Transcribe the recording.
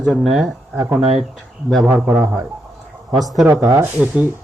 জন্য অ্যাকোনাইট ব্যবহার করা হয়। অস্থিরতা, এটি।